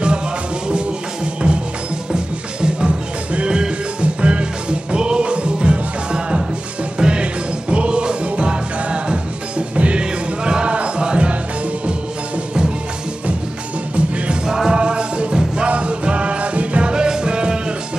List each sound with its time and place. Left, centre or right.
0.7 s music: right
13.9 s music: right
14.4 s music: centre
16.9 s music: right